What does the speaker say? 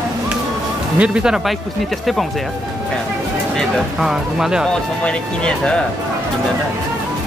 मेरो विचारमा बाइक पुस्ने त्यस्तै पाउँछ यार। त्यही त। रुमालै पाउँछ, मैले किनेछ, किन्न त।